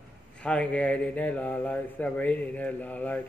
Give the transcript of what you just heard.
ဆိုင်ကယ်တွေနဲ့လာလိုက်၊ စက်ဘီးတွေနဲ့လာလိုက်။